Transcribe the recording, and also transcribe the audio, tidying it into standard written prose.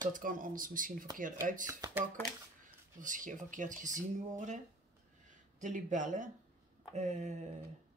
Dat kan anders misschien verkeerd uitpakken. Of verkeerd gezien worden. De libellen.